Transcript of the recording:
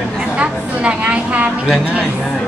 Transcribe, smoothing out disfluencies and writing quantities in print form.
งั้นก็ดูแลง่ายแค่ไม่ ดูแลง่ายง่าย